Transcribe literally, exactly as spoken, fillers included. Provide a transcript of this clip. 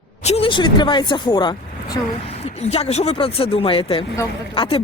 Чули, що відкривається Фора? Чули. Як що ви про це думаєте? Добре. А